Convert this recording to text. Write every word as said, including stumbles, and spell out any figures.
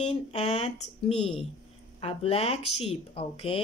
At me. A black sheep, okay.